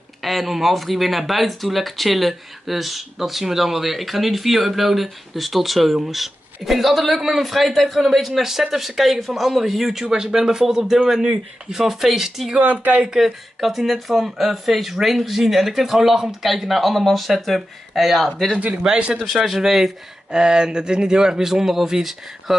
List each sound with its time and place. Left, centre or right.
0.2 s speech: centre
10.0 s speech: centre
12.5 s speech: right
13.2 s speech: centre
19.3 s speech: centre
20.2 s speech: centre